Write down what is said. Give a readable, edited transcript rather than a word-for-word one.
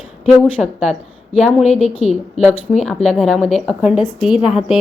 ठेवू शकतात. यामुळे देखील लक्ष्मी आपल्या घरामध्ये अखंड स्थिर राहते.